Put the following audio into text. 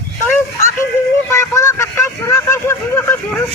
તો આખી જિંદગી પૈસાના કટકા પૂરા કરશે, બીજું કોઈ.